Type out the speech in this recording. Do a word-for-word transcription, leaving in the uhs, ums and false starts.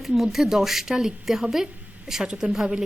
মধ্যে দশটা লিখতে হবে, সচেতনভাবে।